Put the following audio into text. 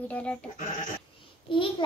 വീഡിയോയിലോട്ട് പോകാം. ഈ